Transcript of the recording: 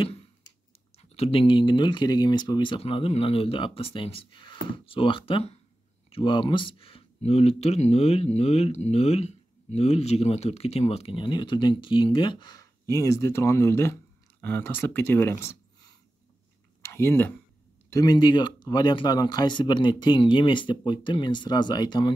Útirden keyingi nol kerek emes bolıp esaplanadı. Mına noldi alıp taslaymız. Sol waqıtta juwabımız 0,0000024ke teń boladı eken. Yaǵnıy útirden keyingi eń izde turǵan noldi taslap kete beremiz. Endi tómendegi variantlardıń qaysı birine teń emes dep qoyıptı. Men srazu aytaman.